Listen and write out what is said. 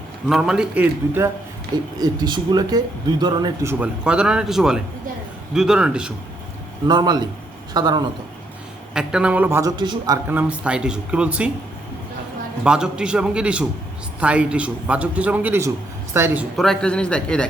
Normally এই দুইটা এই টিস্যুগুলোকে দুই ধরনের টিস্যু বলে। কয় ধরনের টিস্যু বলে? দুই ধরনের টিস্যু নর্মালি, সাধারণত। একটা নাম হলো ভাজক টিস্যু, আর একটা নাম স্থায়ী টিস্যু। কি বলছি? বাজক টিস্যু এবং কি টিস্যু? স্থায়ী টিস্যু। বাজক টিস্যু এবং কি টিস্যু? স্থায়ী টিস্যু। তোরা একটা জিনিস দেখ, এই দেখ।